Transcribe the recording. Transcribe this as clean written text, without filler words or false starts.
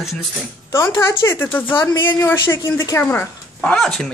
Touching this thing. Don't touch it. It was on me and you are shaking the camera. I'm not touching the